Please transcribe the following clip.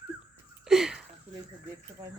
আসলে এসব দেখতে পাই না।